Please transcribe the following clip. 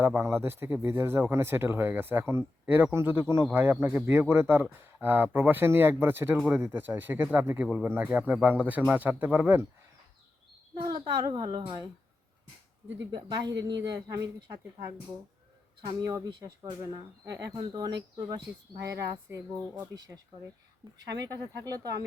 বাংলাদেশ থেকে বিদেশ যায়, ওখানে সেটেল হয়ে গেছে। এখন এরকম যদি কোনো ভাই আপনাকে বিয়ে করে তার প্রবাসে নিয়ে একবার সেটেল করে দিতে চায়, সেক্ষেত্রে আপনি কি বলবেন? নাকি আপনি বাংলাদেশের মায়া ছাড়তে পারবেন? তাহলে তো আরও ভালো হয়, যদি বাহিরে নিয়ে যায়, স্বামীর সাথে থাকবো, স্বামী অবিশ্বাস করবে না। এখন তো অনেক প্রবাসী ভাইয়েরা আছে, বউ অবিশ্বাস করে। স্বামীর কাছে থাকলে তো আমি।